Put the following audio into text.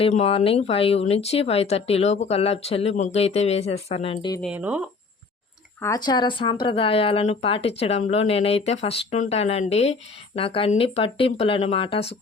Morning 5 నుంచి 5:30 లోపు కల్లాపు చల్లి ముగ్గు అయితే వేసేస్తానండి నేను. ఆచార సాంప్రదాయాలను పాటించడంలో నేనైతే ఫస్ట్ ఉంటానండి. నాకు అన్ని పట్టింపులు అన్నమాట.